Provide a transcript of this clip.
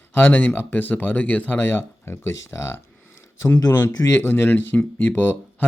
하나님 앞에서 바르게 살아야 할 것이다. 성도는 주의 은혜를 힘입어.